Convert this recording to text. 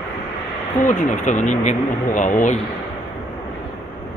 工事の人の人間の方が多い。